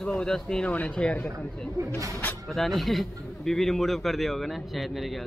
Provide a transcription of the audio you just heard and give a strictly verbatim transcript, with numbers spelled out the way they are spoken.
सुबह उदास नहीं होना चाहिए यार कसम से, पता नहीं बीबी ने मूड ऑफ कर दिया होगा ना शायद मेरे ख्याल।